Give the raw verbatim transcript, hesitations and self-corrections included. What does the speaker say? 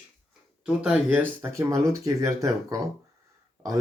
Tutaj jest takie malutkie wiertełko, ale